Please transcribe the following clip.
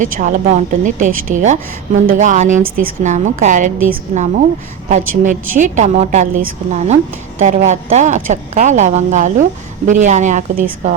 చాలా బాగుంటుంది టేస్టీగా. ముందుగా ఆనియన్స్ తీసుకున్నాము, క్యారెట్ తీసుకున్నాము, పచ్చిమిర్చి, టమోటాలు తీసుకున్నాను. తర్వాత చెక్క, లవంగాలు, బిర్యానీ ఆకు తీసుకోవాలి.